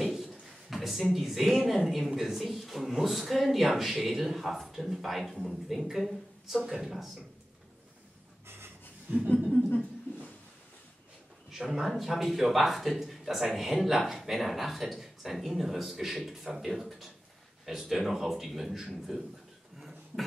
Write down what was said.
Nicht. Es sind die Sehnen im Gesicht und Muskeln, die am Schädel haftend beid Mundwinkel zucken lassen. Schon manch habe ich beobachtet, dass ein Händler, wenn er lachet, sein Inneres geschickt verbirgt, es dennoch auf die Menschen wirkt.